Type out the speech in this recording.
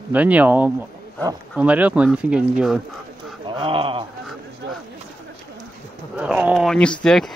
Да не, он орёт, но нифига не делает. О, ништяк.